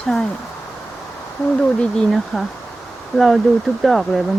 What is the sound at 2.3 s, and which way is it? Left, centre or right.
Speech, centre.